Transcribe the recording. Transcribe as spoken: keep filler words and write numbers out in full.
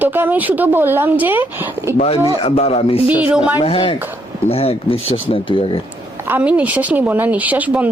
তোকে আমি শুধু বললাম যে ভাই নি- দাঁড়া, নিঃশ্বাস নে। রোমান্টিক। মেহেক, মেহেক, নিঃশ্বাস নে তুই আগে। আমি নিঃশ্বাস নিব না, নিঃশ্বাস বন্ধ।